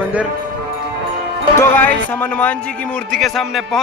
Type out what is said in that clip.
मंदिर। तो गाइस हम हनुमान जी की मूर्ति के सामने पहुंच।